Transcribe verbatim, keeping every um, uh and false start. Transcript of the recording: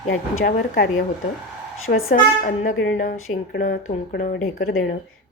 यांच्यावर कार्य होतं. श्वसन, अन्न गिळणं, शिंकणं, थुंकणं, ढेकर देणं.